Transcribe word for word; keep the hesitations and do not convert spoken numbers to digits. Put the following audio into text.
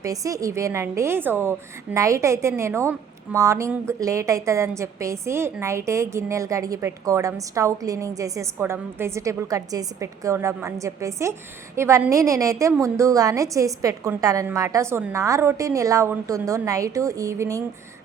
చెప్పేసి ఇవేనండి. So night అయితే నేను మార్నింగ్ లేట్ అవుతుంది అని చెప్పేసి నైటే గిన్నెలు కడిగి పెట్టుకోవడం, స్టవ్ క్లీనింగ్ చేసేసుకోవడం, వెజిటేబుల్ కట్ చేసి పెట్టుకోవడం అని చెప్పేసి ఇవన్నీ నేనైతే ముందుగానే చేసి పెట్టుకుంటానన్నమాట. సో నా రొటీన్ ఎలా ఉంటుందో నైటు ఈవినింగ్.